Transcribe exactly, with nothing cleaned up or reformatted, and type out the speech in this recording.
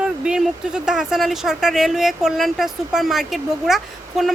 বীর মুক্তিযোদ্ধা হাসান আলী সরকার railway কল্যাণটা super market, Bogura. Phone.